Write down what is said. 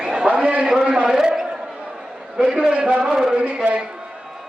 மதியானி கோவில் மாடு வெற்றிவேல் சார்பா ஒரு வெள்ளிக்காய்.